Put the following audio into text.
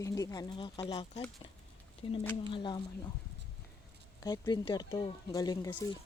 Hindi nga nakakalakad. Tingnan mo yung mga halaman, oh. Kahit winter to, galing kasi.